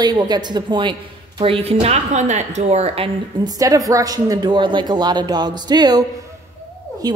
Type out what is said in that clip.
We'll get to the point where you can knock on that door, and instead of rushing the door like a lot of dogs do, he